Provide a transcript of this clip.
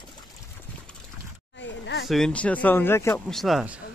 Suyun içine salıncak yapmışlar.